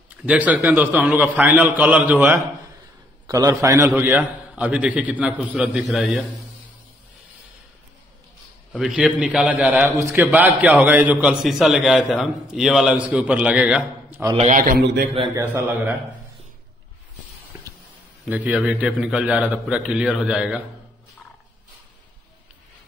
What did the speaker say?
देख सकते हैं दोस्तों हम लोग का फाइनल कलर जो है, कलर फाइनल हो गया। अभी देखिए कितना खूबसूरत दिख रहा है ये। अभी टेप निकाला जा रहा है, उसके बाद क्या होगा, ये जो कल शीशा लेके आए थे हम, ये वाला उसके ऊपर लगेगा और लगा के हम लोग देख रहे हैं कैसा लग रहा है। देखिए अभी टेप निकल जा रहा था, पूरा क्लियर हो जाएगा।